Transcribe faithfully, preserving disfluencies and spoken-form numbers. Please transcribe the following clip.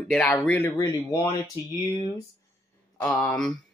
That I really, really wanted to use. Um,